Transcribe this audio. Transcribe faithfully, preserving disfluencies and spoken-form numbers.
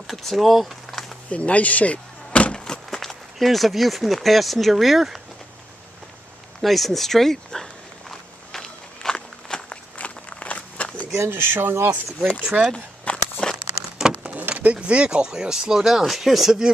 It's in all in nice shape. Here's a view from the passenger rear. Nice and straight. Again, just showing off the great tread. Big vehicle. I gotta slow down. Here's a view.